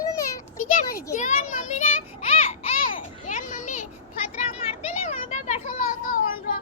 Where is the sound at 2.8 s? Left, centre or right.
Left.